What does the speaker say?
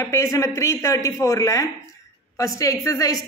Page number 334ல் first exercise.